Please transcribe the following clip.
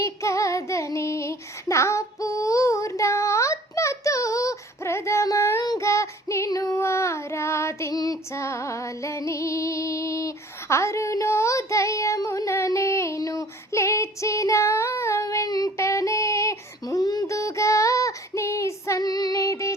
కాదని నా పూర్ణాత్మతో ప్రథమంగా నిన్ను ఆరాధించాలని. అరుణోదయమున నేను లేచిన వెంటనే ముందుగా నీ సన్నిధి.